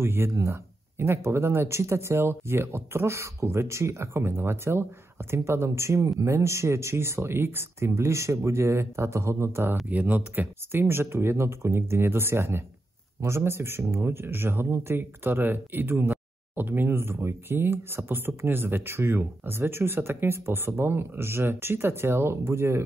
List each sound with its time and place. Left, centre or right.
0.0 s speech: right
9.8 s speech: right